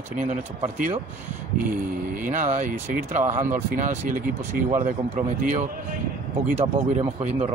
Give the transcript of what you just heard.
Teniendo en estos partidos y nada, y seguir trabajando. Al final, si el equipo sigue igual de comprometido, poquito a poco iremos cogiendo.